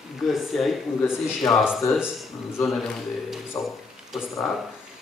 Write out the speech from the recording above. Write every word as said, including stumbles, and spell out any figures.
Găseai, cum găsești și astăzi, în zonele unde s-au păstrat,